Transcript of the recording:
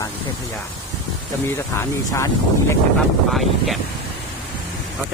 กรุงเทพพัทยา จะมีสถานีชาร์จของเล็กนะครับไปแก็บ เราจะ